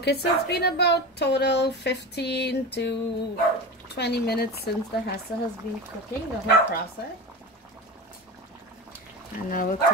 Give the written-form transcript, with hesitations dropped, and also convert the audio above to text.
Okay, so it's been about total 15 to 20 minutes since the Hessa has been cooking, the whole process. And I will